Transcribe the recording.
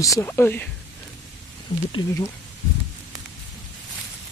Susah euy. Nyabut ini dong.